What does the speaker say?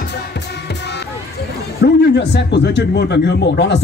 Đúng như nhận xét của giới chuyên môn và người hâm mộ, đó là.